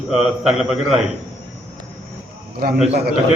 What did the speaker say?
चांगल्या प्रकारे राहील. ग्रामीण भागात.